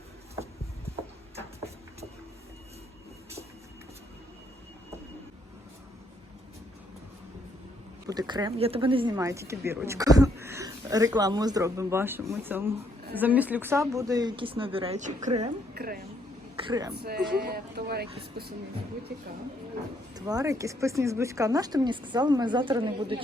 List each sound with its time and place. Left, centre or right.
8.0 s a woman's voice: centre
16.6 s speech: centre
16.9 s speech: right
20.1 s speech: centre